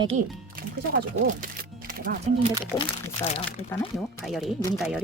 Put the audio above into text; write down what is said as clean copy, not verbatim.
금액이 좀 크셔가지고 제가 챙긴 게 조금 있어요. 일단은 요 다이어리, 미니 다이어리.